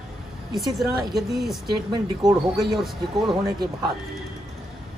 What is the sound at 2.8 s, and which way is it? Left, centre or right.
Speech, centre.